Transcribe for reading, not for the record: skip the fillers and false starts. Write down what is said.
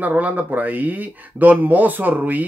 Una rola anda por ahí. Don Mozo Ruiz.